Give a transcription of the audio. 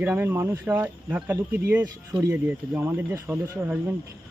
গ্রামের মানুষরা ধাক্কাধুক্কি দিয়ে সরিয়ে দিয়েছে যে আমাদের যে সদস্য হাজবেন্ড।